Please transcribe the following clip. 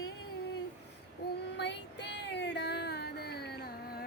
உம்மை தேடாத.